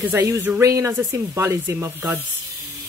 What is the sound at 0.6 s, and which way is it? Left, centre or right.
Speech, right.